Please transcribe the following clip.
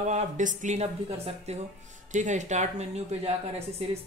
आप disc cleanup भी कर सकते हो, ठीक है। स्टार्ट मेन्यू पे जाकर एसेसरीज।